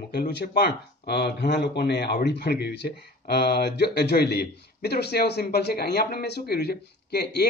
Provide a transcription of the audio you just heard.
મૂકેલું છે, પણ ઘણા લોકોને આવડી પણ ગયું છે. જોઈ લઈએ મિત્રો, સેવ સિમ્પલ છે કે અહીંયા આપણે મેં શું કર્યું છે કે